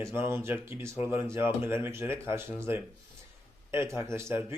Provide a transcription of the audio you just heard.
Ne zaman alınacak gibi soruların cevabını vermek üzere karşınızdayım. Evet arkadaşlar, dün